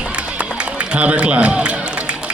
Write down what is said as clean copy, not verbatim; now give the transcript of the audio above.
Have a clap.